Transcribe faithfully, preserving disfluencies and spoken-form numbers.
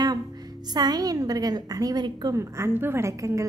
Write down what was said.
சாய் அன்பர்கள் அனைவருக்கும் அன்பு வணக்கங்கள்.